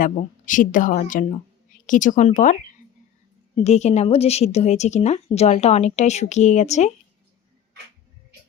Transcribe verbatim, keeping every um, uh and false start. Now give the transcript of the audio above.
দেবো সিদ্ধ হওয়ার জন্য। কিছুক্ষণ পর দেখে নেব যে সিদ্ধ হয়েছে কিনা। জলটা অনেকটাই শুকিয়ে গেছে।